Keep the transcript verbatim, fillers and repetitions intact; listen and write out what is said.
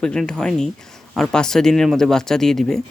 Pregnant হয়নি, আর পাঁচ ছয় দিনের মধ্যে বাচ্চা দিয়ে দিবে।